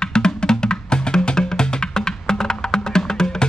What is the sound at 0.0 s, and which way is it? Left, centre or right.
Music, left.